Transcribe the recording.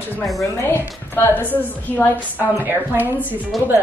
Which is my roommate, but he likes airplanes. He's a little bit